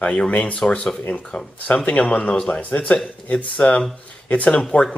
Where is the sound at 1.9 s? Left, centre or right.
Left.